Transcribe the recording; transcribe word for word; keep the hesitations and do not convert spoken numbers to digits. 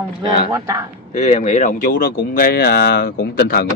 Ghê quá trời. Chứ em nghĩ là ông chú đó cũng cái cũng tinh thần.